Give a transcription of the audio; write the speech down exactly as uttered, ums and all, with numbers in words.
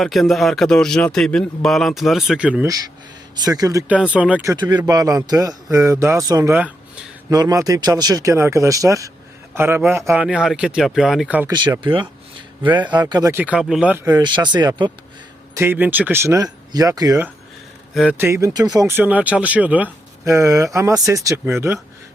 Yaparken de arkada orijinal teybin bağlantıları sökülmüş. Söküldükten sonra kötü bir bağlantı. Ee, Daha sonra normal teyp çalışırken arkadaşlar, araba ani hareket yapıyor, ani kalkış yapıyor ve arkadaki kablolar e, şase yapıp teybin çıkışını yakıyor. E, teybin tüm fonksiyonları çalışıyordu e, ama ses çıkmıyordu.